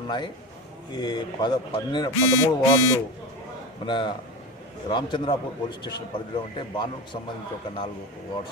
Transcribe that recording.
ఉన్నాయి. ఈ 13 వార్డులు మన రామచంద్రాపూర్ పోలీస్ స్టేషన్ పరిధిలో ఉంటే భానూరుకు సంబంధించి ఒక 4 వార్డ్స్.